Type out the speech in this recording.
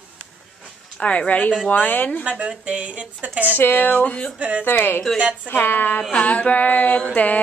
All right, ready? 1, My birthday, it's the past 2, 3. Happy birthday.